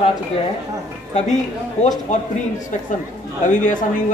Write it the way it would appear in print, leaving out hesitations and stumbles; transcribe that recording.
आ चुके हैं, कभी पोस्ट और प्री इंस्पेक्शन कभी भी ऐसा नहीं हुआ।